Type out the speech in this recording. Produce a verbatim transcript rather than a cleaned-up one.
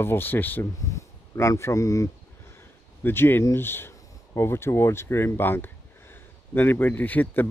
Level system ran from the Gins over towards Greenbank. Then it would hit the